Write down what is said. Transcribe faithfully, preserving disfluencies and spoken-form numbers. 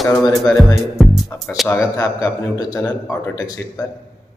नमस्कार हमारे प्यारे भाई, आपका स्वागत है आपका अपने YouTube channel Autotech seat पर।